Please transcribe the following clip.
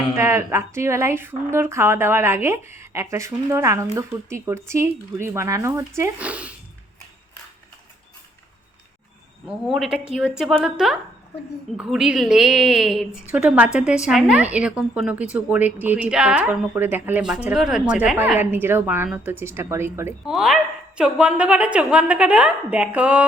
একটা রাত্রিবেলায় সুন্দর খাওয়া দাওয়ার আগে একটা সুন্দর আনন্দ ফুর্তি করছি, ঘুড়ি বানানো হচ্ছে। মোহর, এটা কি হচ্ছে বলো তো? ঘুড়ির লেজ। ছোট বাচ্চাদের সামনে এরকম কোনো কিছু করে ক্রিয়েটিভ কাজকর্ম করে দেখালে বাচ্চারা খুব মজা পায় আর নিজেরাও বানানোর তো চেষ্টা করেই করে। মোহর, চোখ বন্ধ করো, চোখ বন্ধ করো, দেখো।